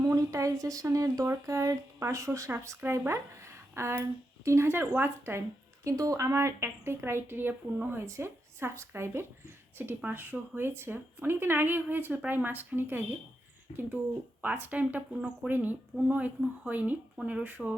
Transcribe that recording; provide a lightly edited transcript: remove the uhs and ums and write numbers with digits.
মনিটাইজেশনের দরকার 500 সাবস্ক্রাইবার আর 3000 watch time, কিন্তু আমার একটাই ক্রাইটেরিয়া পূর্ণ হয়েছে সাবস্ক্রাইবের, সেটি 500 হয়েছে। অনেক দিন আগেই হয়েছিল, প্রায় মাসখানেক আগে, কিন্তু ওয়াচ টাইমটা পূর্ণ করিনি, পূর্ণ এখনও হয়নি। 1500।